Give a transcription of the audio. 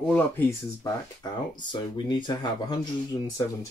All our pieces back out, so we need to have 170.